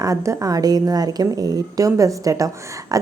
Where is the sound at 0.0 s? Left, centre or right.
Right.